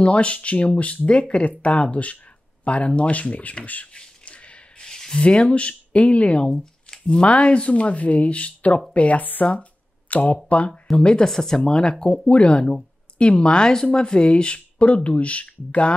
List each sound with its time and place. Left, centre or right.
0.0 s speech: left
3.9 s a sound: left
4.8 s a sound: centre
5.2 s speech: left
6.6 s shuffling cards: left
7.2 s speech: left
11.2 s speech: centre; by 15.9 s left